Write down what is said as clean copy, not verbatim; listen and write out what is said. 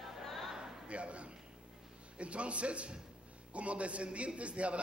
De Abraham. Entonces, como descendientes de Abraham,